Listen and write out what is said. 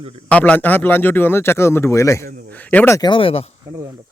ആ പ്ലാഞ്ചോട്ടി വന്ന് ചക്ക തന്നിട്ട് പോയി അല്ലേ? എവിടാ കിണർ ഏതാ?